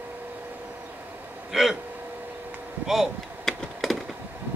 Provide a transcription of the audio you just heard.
2, 3.